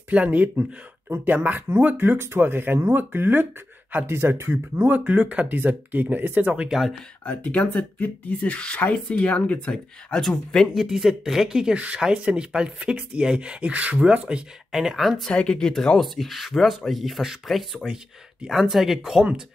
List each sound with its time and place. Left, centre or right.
0.1 s speech: right
4.8 s speech: right
6.5 s speech: centre
7.2 s speech: left
10.7 s speech: centre
14.7 s speech: centre
15.2 s speech: centre